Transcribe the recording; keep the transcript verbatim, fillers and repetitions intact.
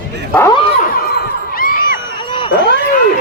ఆ! ఏయ్!